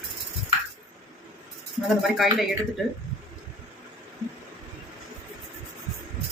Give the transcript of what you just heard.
நல்லா இந்த மாதிரி கையில் எடுத்துட்டு.